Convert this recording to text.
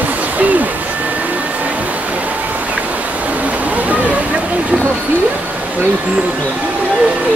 Ik heb er eentje van 4. 2, 4.